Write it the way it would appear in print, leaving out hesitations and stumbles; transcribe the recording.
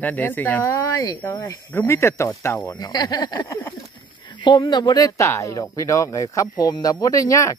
นั่นเด้ ชื่อหยัง ต้อย ต้อย คือมีแต่ต่อเต่าเนาะ ผมน่ะบ่ได้ตายดอกพี่น้องเอ้ย ครับ ผมน่ะบ่ได้ยาก